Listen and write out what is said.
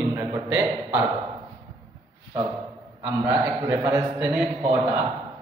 নির্ণয় করতে পারবো। চলো আমরা একটু রেফারেন্স টেনে খটা।